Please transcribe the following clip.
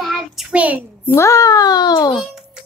Have twins. Wow.